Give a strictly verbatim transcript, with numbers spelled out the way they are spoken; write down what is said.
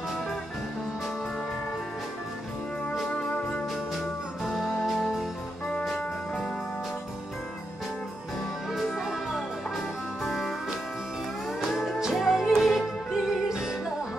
Take this love.